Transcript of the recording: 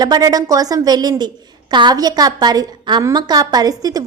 నిలబడడం కోసం వెళ్ళింది. కావ్యక అమ్మకా పరిస్థితి.